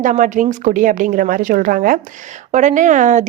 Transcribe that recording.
இந்தாம்மா ட்ரிங்க்ஸ் குடி அப்படிங்கிற மாதிரி சொல்கிறாங்க. உடனே.